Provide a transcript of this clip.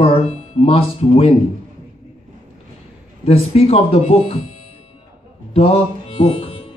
Must win. They speak of the book, the book.